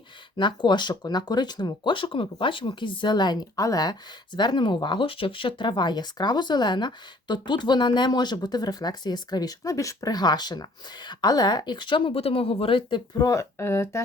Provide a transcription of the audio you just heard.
На кошику, на коричневому кошику ми побачимо якісь зелені, але звернемо увагу, що якщо трава яскраво зелена, то тут вона не може бути в рефлексі яскравіша, вона більш пригашена. Але якщо ми будемо говорити про те,